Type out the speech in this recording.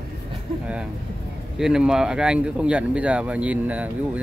Chứ mà các anh cứ công nhận bây giờ và nhìn ví dụ.